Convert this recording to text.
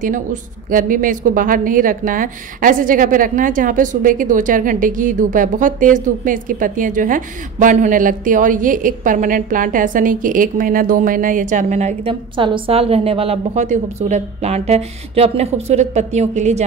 है ना, उस गर्मी में इसको बाहर नहीं रखना है, ऐसे जगह पे रखना है जहाँ पे सुबह की 2-4 घंटे की ही धूप है। बहुत तेज़ धूप में इसकी पत्तियाँ जो है बर्न होने लगती है। और ये एक परमानेंट प्लांट है, ऐसा नहीं कि 1 महीना 2 महीना या 4 महीना, एकदम सालों साल रहने वाला बहुत ही खूबसूरत प्लांट है जो अपने खूबसूरत पत्तियों के लिए।